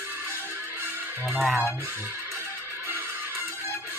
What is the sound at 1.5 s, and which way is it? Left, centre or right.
Speech, right.